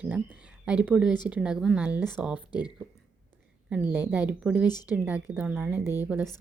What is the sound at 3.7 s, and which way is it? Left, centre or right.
Speech, centre.